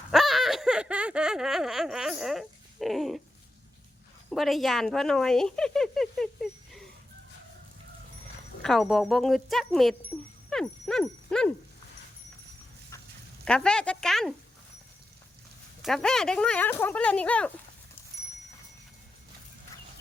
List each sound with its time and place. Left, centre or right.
0.1 s a sound: centre
4.3 s speech: centre
8.6 s speech: centre
10.5 s dog: centre
12.9 s a sound: centre
13.4 s speech: centre
15.8 s speech: centre